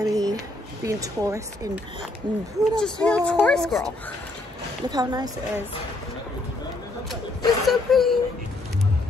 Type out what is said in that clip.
Me being tourist in Budapest. Just a little tourist girl. Look how nice it is. It's so pretty.